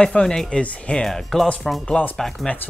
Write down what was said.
iPhone 8 is here. Glass front, glass back, metal.